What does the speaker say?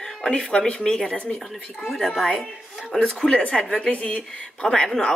Und ich freue mich mega, da ist nämlich auch eine Figur dabei. Und das Coole ist halt wirklich, die braucht man einfach nur